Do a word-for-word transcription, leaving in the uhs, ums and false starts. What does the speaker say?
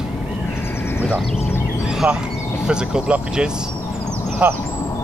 With our ha physical blockages. Ha.